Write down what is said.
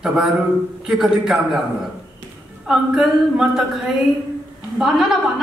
तपाईहरु के कति काम जान्नुभयो? अंकल म त खै भन्न न भन्न।